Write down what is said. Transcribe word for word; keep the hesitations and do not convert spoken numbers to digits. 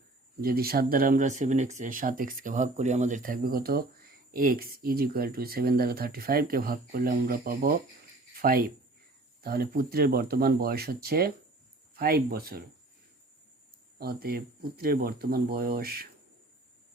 যদি সাত দ্বারা আমরা সেভেন এক্স সাত এক্সকে ভাগ করি, আমাদের থাকবে কত? X is equal to seven দ্বারা থার্টি ফাইভকে ভাগ করলে আমরা পাবো ফাইভ। তাহলে পুত্রের বর্তমান বয়স হচ্ছে ফাইভ বছর। অতএব পুত্রের বর্তমান বয়স।